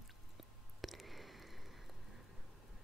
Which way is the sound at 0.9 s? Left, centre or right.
Centre.